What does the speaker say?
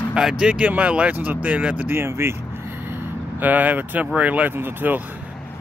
I did get my license updated at the DMV. I have a temporary license until